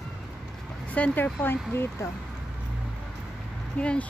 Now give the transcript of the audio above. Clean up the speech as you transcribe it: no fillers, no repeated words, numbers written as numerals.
Center point dito. Yan.